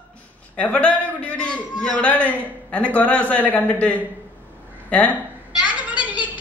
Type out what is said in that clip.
എവിടാണ് കുടിയുടി? എവിടാണ്? എന്നെ കൊറേ ദിവസമായല്ലേ കണ്ടിട്ട്. ഏ?